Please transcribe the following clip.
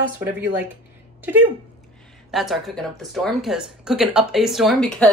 Whatever you like to do. That's our cooking up the storm, cooking up a storm, because